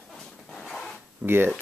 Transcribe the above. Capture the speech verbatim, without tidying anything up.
Get.